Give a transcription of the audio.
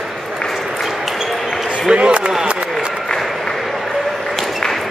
Swing.